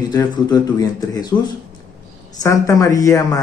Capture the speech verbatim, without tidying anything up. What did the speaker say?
Bendito es el fruto de tu vientre Jesús. Santa María, Madre